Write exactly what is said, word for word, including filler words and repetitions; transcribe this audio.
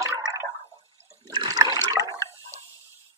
(no speech)